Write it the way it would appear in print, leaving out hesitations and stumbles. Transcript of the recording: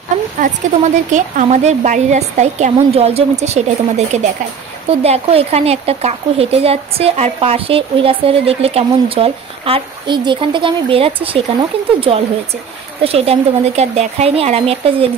আমি আজকে তোমাদেরকে আমাদের বাড়ির রাস্তায় কেমন জল জমেছে সেটাই তোমাদেরকে দেখাই। তো দেখো এখানে একটা কাকু হেঁটে যাচ্ছে, আর পাশে ওই রাস্তাটা দেখলে কেমন জল, আর এই যেখান থেকে আমি বেরাচ্ছি সেখানেও কিন্তু জল হয়েছে। তো সেটা আমি তোমাদেরকে আর দেখাইনি। আর আমি একটা